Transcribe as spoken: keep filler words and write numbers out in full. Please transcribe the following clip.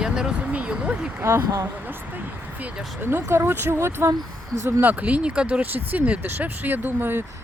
Я не розумію логіки, Ага. воно ж стоїть. Федя ж. Ну, коротше, от вам зубна клініка. До речі, ціни дешевші, я думаю.